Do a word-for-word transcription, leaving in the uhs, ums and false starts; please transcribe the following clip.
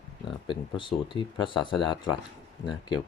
นะเป็นพระสูตรที่พระศาสดาตรัสนะเกี่ยว